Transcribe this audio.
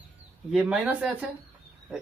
ये minus H है।